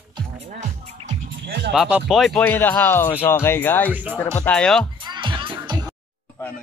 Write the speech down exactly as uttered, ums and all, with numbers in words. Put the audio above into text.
Papa Poy Poy in the house. Okay guys, dito na po tayo.